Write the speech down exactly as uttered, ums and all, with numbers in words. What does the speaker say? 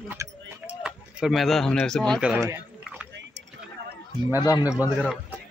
फिर मैदा हमने वैसे बंद करा हुआ है, मैदा हमने बंद करा हुआ है।